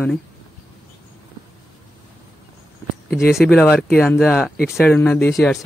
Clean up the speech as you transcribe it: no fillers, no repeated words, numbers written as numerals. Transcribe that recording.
జేసీబీల work ఇదంతా ఇటు side ఉన్నది తీసి అటు.